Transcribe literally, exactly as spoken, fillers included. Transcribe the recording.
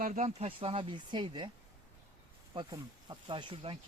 Taşlanabilseydi, bakın hatta şuradan.